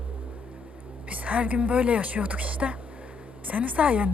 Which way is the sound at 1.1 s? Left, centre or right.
Right.